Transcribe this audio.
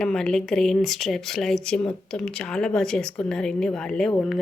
మళ్ళీ green strips లా ఇచ్చి మొత్తం చాలా బాగా చేసుకున్నారండి వాళ్ళే ఓన్గా.